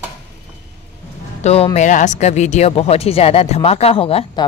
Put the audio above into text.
तो मेरा आज का वीडियो बहुत ही ज़्यादा धमाका होगा, तो।